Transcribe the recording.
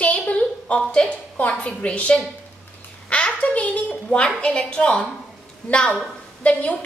Stable octet configuration. After gaining one electron, now the